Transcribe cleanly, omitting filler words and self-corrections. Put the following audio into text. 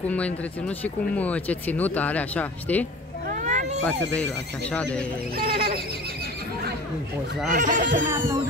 Cum e întreținut și ce ținut are așa, știi? Față de el, așa de impozant.